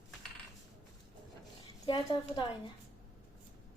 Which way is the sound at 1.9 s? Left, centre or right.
Centre.